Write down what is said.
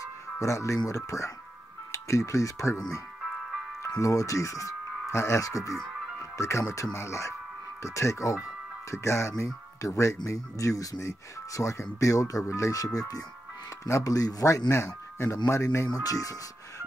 without leaving with a prayer. Can you please pray with me? Lord Jesus, I ask of you to come into my life, to take over, to guide me, direct me, use me, so I can build a relationship with you. And I believe right now, in the mighty name of Jesus,